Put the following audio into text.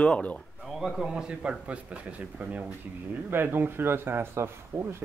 Alors. On va commencer par le poste parce que c'est le premier outil que j'ai eu. Donc celui-là c'est un Safro, c'est